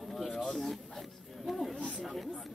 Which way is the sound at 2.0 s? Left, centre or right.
Centre.